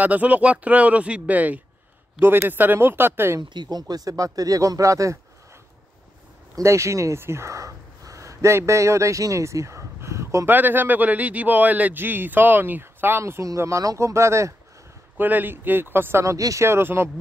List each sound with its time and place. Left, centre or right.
0.0 s speech: centre
3.3 s speech: right
6.5 s speech: right
13.2 s speech: right
15.1 s speech: right